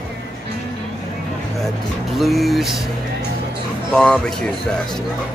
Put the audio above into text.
At the Blues Barbecue Festival.